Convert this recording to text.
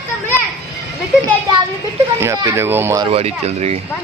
यहाँ पे देखो मारवाड़ी चल रही है।